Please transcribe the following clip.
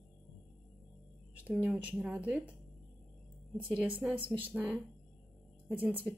Что меня очень радует. Интересная, смешная. Один цветок.